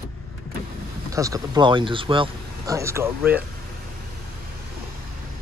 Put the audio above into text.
It has got the blind as well, and it's got a rear.